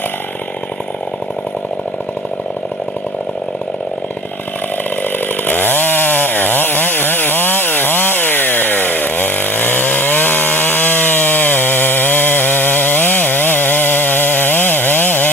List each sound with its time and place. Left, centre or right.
5.5 s chainsaw: left